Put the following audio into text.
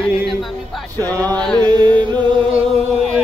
Hallelujah.